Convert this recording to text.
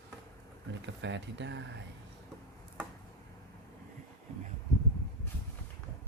เมล็ดกาแฟที่ได้ เห็นไหมครับ